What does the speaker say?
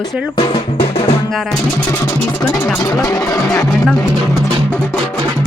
దోసెళ్ళు పుట్ట బంగారాన్ని తీసుకొని గంపలో పెట్టుకుని అఖండం వెలిగించి.